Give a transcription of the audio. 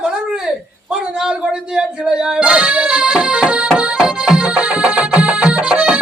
மலர்வு மறுநாள் கொடுத்தேன் சிலையாய்.